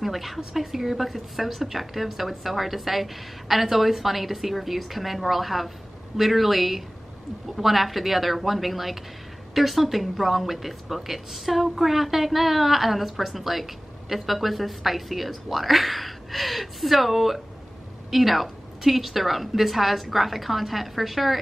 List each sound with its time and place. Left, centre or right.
0.0 s a woman's voice: centre